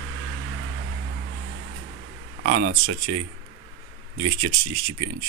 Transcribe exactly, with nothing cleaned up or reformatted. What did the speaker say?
A na trzeciej dwieście trzydzieści pięć.